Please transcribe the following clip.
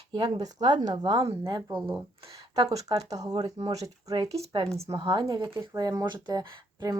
Як би складно вам не було. Також карта говорить, може, про якісь певні змагання, в яких ви можете приймати.